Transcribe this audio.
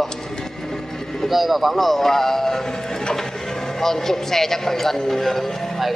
Rơi vào khoảng độ hơn chục xe, chắc phải gần.